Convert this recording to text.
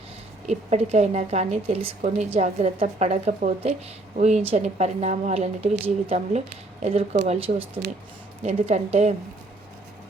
ఇప్పటికైనా కానీ తెలుసుకొని జాగ్రత్త పడకపోతే ఊహించని పరిణామాలన్నిటివి జీవితంలో ఎదుర్కోవాల్సి వస్తుంది. ఎందుకంటే.